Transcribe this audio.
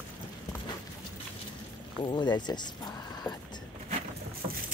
Oh, there's a spot.